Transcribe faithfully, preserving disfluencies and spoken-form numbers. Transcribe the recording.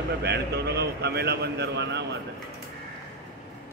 बहन चोदों का वो कमेला बंद करवाना वहाँ से।